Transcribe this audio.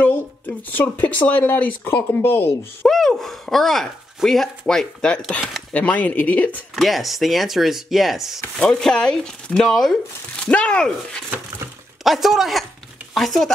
Sort of pixelated out his cock and balls. Woo! All right. We have, wait, that, am I an idiot? Yes, the answer is yes. Okay, no, no! I thought I had, I thought that.